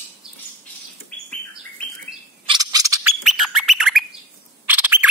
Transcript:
(no speech)